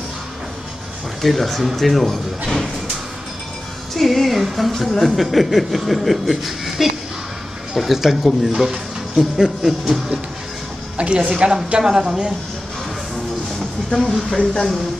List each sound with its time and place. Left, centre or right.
1.2 s speech: centre
3.9 s speech: centre
11.0 s a woman's voice: right
14.3 s speech: left